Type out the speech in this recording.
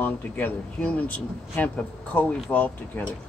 Together. Humans and hemp have co-evolved together.